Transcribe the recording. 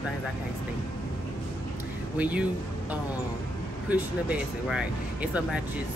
Things I can't stand. When you pushing the basket, right, and somebody just